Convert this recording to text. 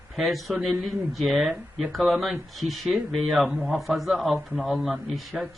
Personelince yakalanan kişi veya muhafaza altına alınan eşya.